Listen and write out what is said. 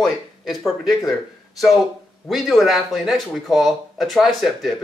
Point is perpendicular. So we do at Athlean-X what we call a tricep dip.